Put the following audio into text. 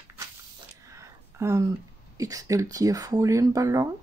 XLT Folienballon.